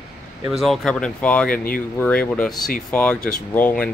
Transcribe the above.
It was all covered in fog, and you were able to see fog just rolling